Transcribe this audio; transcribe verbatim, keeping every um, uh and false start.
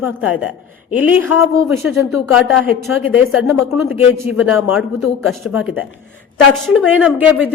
ಆಗ್ತಾ ಇದೆ. ಇಲ್ಲಿ ಹಾವು, ವಿಷಜಂತು ಕಾಟ ಹೆಚ್ಚಾಗಿದೆ. ಸಣ್ಣ ಮಕ್ಕಳೊಂದಿಗೆ ಜೀವನ ಮಾಡುವುದು ಕಷ್ಟವಾಗಿದೆ. ತಕ್ಷಣವೇ ನಮಗೆ ವಿದ್ಯುತ್.